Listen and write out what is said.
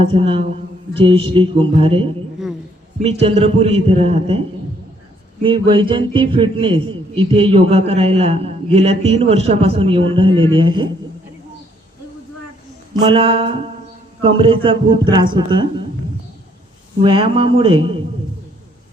माझं नाव जयश्री कुंभारे. मी चंद्रपूर इथे राहते. मी वैजंती फिटनेस इथे योगा करायला गेल्या 3 वर्षापासून येऊन राहिलेली आहे. मला कमरेचा खूप त्रास होता. व्यायामामुळे.